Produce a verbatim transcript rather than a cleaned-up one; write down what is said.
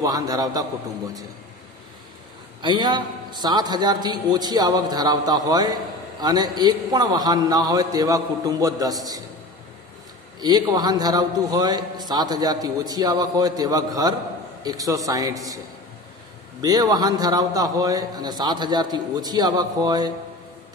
વાહન ધરાવતા કુટુંબો છે. અહીંયા સાત હજારથી ઓછી આવક ધરાવતા હોય અને એક પણ વાહન ના હોય તેવા કુટુંબો દસ છે. એક વાહન ધરાવતું હોય, સાત હજારથી ઓછી આવક હોય તેવા ઘર એકસો સાહીઠ છે. બે વાહન ધરાવતા હોય અને સાત હજારથી ઓછી આવક હોય.